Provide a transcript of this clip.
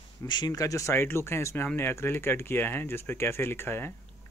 Machine का जो side look है इसमें हमने एक्रेलिक ऐड किया है जिस पे कैफ़े लिखा है।